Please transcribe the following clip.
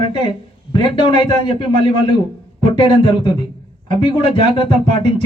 అంటే break down అవుతుందని చెప్పి మళ్ళీ వాళ్ళు కొట్టేయడం జరుగుతుంది. అవి కూడా జాగ్రత్తలు పాటించి.